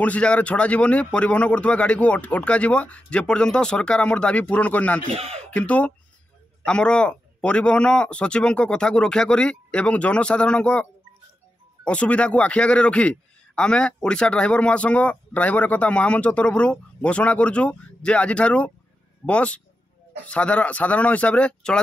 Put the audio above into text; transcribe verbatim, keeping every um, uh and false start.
କୌଣସି ଜାଗାରେ ଛଡ଼ାଯିବନି, ପରିବହନ କରୁଥିବା ଗାଡ଼ିକୁ ଅଟକାଯିବ ଯେପର୍ଯ୍ୟନ୍ତ ସରକାର ଆମର ଦାବି ପୂରଣ କରିନାହାନ୍ତି। କିନ୍ତୁ ଆମର ପରିବହନ ସଚିବଙ୍କ କଥାକୁ ରକ୍ଷା କରି ଏବଂ ଜନସାଧାରଣଙ୍କ ଅସୁବିଧାକୁ ଆଖି ଆଗରେ ରଖି ଆମେ ଓଡ଼ିଶା ଡ୍ରାଇଭର ମହାସଂଘ, ଡ୍ରାଇଭର ଏକତା ମହାମଞ୍ଚ ତରଫରୁ ଘୋଷଣା କରୁଛୁ ଯେ ଆଜିଠାରୁ ବସ୍ ସାଧାରଣ ସାଧାରଣ ହିସାବରେ ଚଳା।